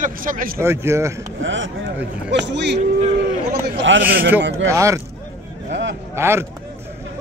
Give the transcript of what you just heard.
اجي اجي. واش زوين؟ عرض. عرض عرض.